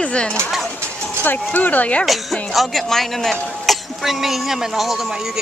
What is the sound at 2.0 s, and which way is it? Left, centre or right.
Speech, centre.